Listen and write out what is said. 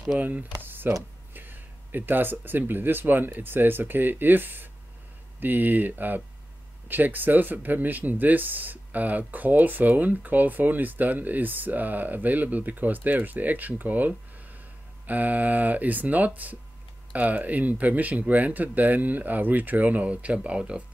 One. So it does simply this one. It says, okay, if the check self permission, this call phone is done, is available because there is the action call, is not in permission granted, then return or jump out of.